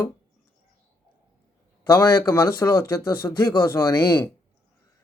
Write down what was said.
తమ యొక్క మనసులో చిత్తశుద్ధి కోసమని.